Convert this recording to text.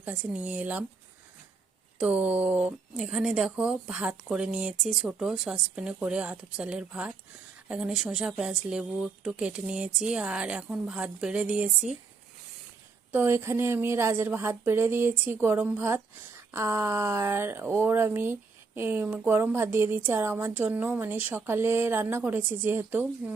কাছে নিয়ে এলাম। তো এখানে দেখো ভাত করে নিয়েছি ছোট সসপ্যানে করে আতপ চালের ভাত। এখানে শসা, পেঁয়াজ, লেবু একটু কেটে নিয়েছি আর এখন ভাত বেড়ে দিয়েছি। তো এখানে আমি রাজের ভাত বেড়ে দিয়েছি, গরম ভাত। আর ওর আমি গরম ভাত দিয়ে দিচ্ছি। আর আমার জন্য মানে সকালে রান্না করেছি যেহেতু।